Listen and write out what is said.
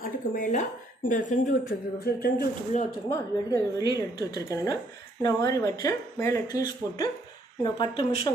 அதுக்கு மேலே இந்த செஞ்சு வச்சு உள்ளே வச்சுருக்கோமோ அது வெளியில் எடுத்து வச்சுருக்கேன் நான். இந்த மாதிரி வச்சு மேலே சீஸ் போட்டு இந்த 10 நிமிஷம்.